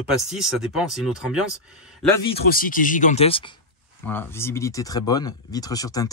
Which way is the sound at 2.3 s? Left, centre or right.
Left.